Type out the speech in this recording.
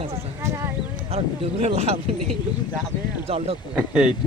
আর video করে লাভ নেই, জল ঢোকবে।